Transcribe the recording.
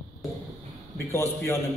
Because we are the